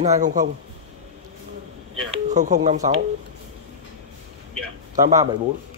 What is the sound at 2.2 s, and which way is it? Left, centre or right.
Speech, right.